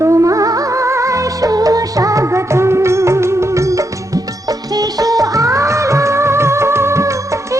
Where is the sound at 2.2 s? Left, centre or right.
Right.